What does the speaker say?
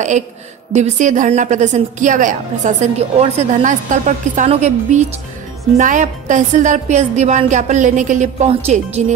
एक दिवसीय धरना प्रदर्शन किया गया। प्रशासन की ओर से धरना स्थल पर किसानों के बीच नायब तहसीलदार PS दीवान ज्ञापन लेने के लिए पहुंचे, जिन्हें।